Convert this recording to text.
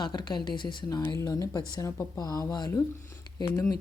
కాకరకాయలు తీసేసిన ఆయిల్లోనే పచ్చిశనగపప్పు, ఆవాలు, ఎండుమిర్చి.